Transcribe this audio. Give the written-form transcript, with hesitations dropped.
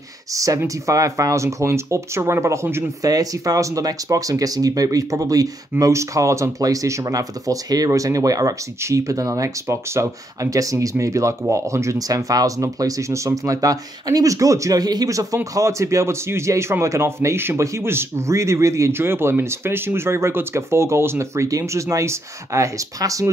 75,000 coins up to around about 130,000 on Xbox. I'm guessing he's probably most cards on PlayStation right now for the FUT Heroes anyway are actually cheaper than on Xbox. So I'm guessing he's maybe like, what, 110,000 on PlayStation or something like that. And he was good. You know, he was a fun card to be able to use. Yeah, he's from like an off nation, but he was really, really enjoyable. I mean, his finishing was very, very good. To get 4 goals in the 3 games was nice. His passing was